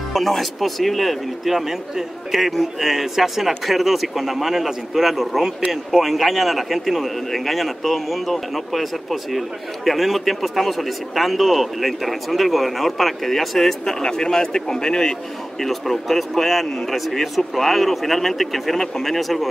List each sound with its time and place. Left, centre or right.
0.1 s a man's voice: centre
15.6 s a man's voice: centre